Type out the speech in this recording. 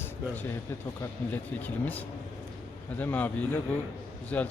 Evet. CHP Tokat Milletvekilimiz Adem abiyle bu güzel.